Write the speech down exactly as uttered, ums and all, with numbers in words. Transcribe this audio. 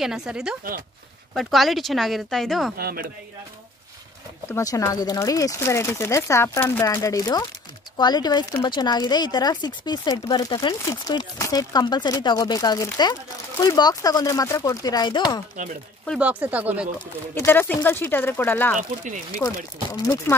ಏನಾ ಸರ್ ಇದು? But quality ಚೆನ್ನಾಗಿರುತ್ತಾ ಇದು? ಹಾಂ ಮೇಡಮ್. ತುಂಬ ಚೆನ್ನಾಗಿದೆ ನೋಡಿ, ಎಷ್ಟು ವೆರೈಟೀಸ್ ಇದೆ. ಸ್ಯಾಫ್ರಾನ್ ಬ್ರ್ಯಾಂಡೆಡ್ ಇದು. ಕ್ವಾಲಿಟಿ ವೈಸ್ ತುಂಬ ಚೆನ್ನಾಗಿದೆ. ಈ ಥರ six piece set ಬರುತ್ತೆ friends. Six piece set compulsory ತಗೋಬೇಕಾಗಿರುತ್ತೆ. Full box ತಗೊಂಡ್ರೆ ಮಾತ್ರ ಕೊಡ್ತೀರಾ ಇದು? ಹಾಂ madam. Full box ತಗೋಬೇಕು. ಈ ಥರ ಸಿಂಗಲ್ ಶೀಟ್ ಆದ್ರೆ ಕೊಡಲ್ಲ? ಕೊಡ್ತೀನಿ, ಮಿಕ್ಸ್ ಮಾಡಿ. ಮಿಕ್ಸ್.